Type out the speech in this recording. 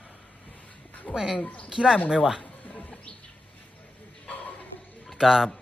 แม่งขี้ไล่หมองไงวะ กะ